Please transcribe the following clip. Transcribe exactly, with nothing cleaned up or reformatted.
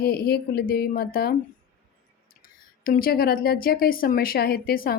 हे हे कुलदेवी माता, तुमच्या घरातल्या ज्या काही समस्या आहेत ते सांग.